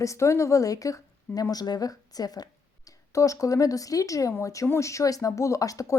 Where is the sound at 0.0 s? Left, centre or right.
Left.